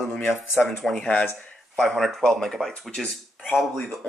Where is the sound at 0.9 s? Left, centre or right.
Left.